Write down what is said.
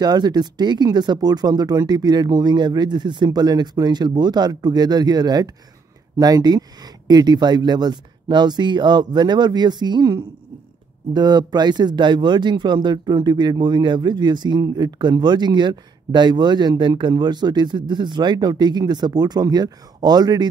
Hours, it is taking the support from the 20 period moving average. This is simple and exponential, both are together here at 1985 levels. Now see, whenever we have seen the prices diverging from the 20 period moving average, we have seen it converging here, diverge and then converge. So this is right now taking the support from here. Already.